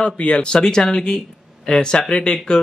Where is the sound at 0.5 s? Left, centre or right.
Centre.